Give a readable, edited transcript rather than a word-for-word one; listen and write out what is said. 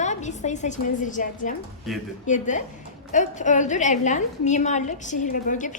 Bir sayı seçmenizi rica edeceğim. 7. 7. Öp, öldür, evlen, mimarlık, şehir ve bölge.